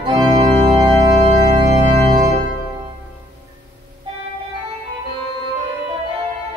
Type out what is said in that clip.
(no speech)